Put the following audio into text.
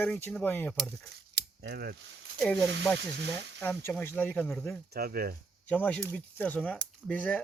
İçinde banyo yapardık. Evet. Evlerin bahçesinde hem çamaşırlar yıkanırdı. Tabii. Çamaşır bittikten sonra bize.